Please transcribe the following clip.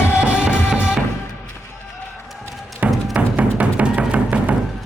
(no speech)